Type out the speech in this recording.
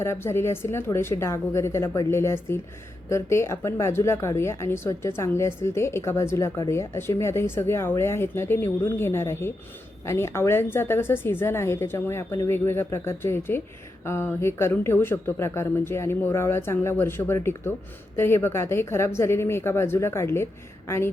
खराब झालेले असतील ना, थोडेसे डाग वगैरे त्याला पडलेले असतील तर ते आपण बाजूला काढूया आणि स्वच्छ चांगले असतील ते एका बाजूला काढूया. असे मी आता हे सगळे आवळे आहेत ना ते निवडून घेणार आहे. आणि आवळ्यांचा आता कसं सीझन आहे, त्याच्यामुळे आपण वेगवेगळ्या प्रकारचे ह्याचे हे करून ठेवू शकतो प्रकार म्हणजे. आणि मोरावळा चांगला वर्षभर टिकतो. तर हे बघा, आता हे खराब झालेले मी एका बाजूला काढलेत आणि.